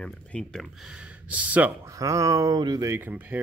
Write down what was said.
Paint them. So, how do they compare?